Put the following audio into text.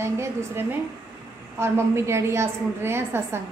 जाएंगे दूसरे में। और मम्मी डैडी आज सुन रहे हैं सत्संग।